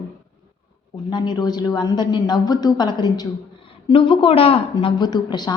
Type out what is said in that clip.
ఉన్నన్ని రోజులు అందరినీ నవ్వుతూ పలకరించు. నువ్వు కూడా నవ్వుతూ ప్రశాంతంగా.